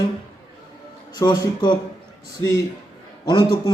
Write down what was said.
সহশিক্ষক Shri Ananta Kumar.